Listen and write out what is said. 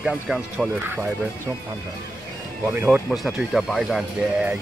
Ganz, ganz tolle Scheibe zum Anhören. Robin Hood muss natürlich dabei sein. Wer